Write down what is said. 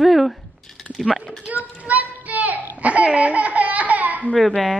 Boo. You might. You flipped it. Okay. Reuben.